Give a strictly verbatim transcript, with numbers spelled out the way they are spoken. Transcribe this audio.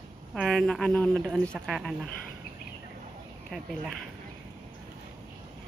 Or na, ano na doon sa ka, ano, kabila.